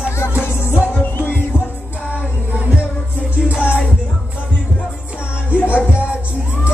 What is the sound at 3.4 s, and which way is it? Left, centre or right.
Music, right.